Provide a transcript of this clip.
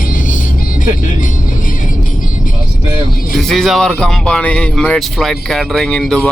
This is our company, Emirates Flight Catering in Dubai.